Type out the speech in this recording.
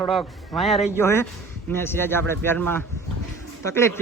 થોડોક વાયા રહી ગયો છે ને સહેજ આપણે પેરમાં તકલીફ.